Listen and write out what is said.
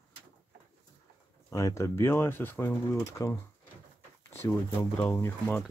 А это белая со своим выводком. Сегодня убрал у них маты.